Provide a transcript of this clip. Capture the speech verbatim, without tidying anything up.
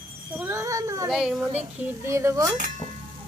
এবার এর মধ্যে ক্ষীর দিয়ে দেবো।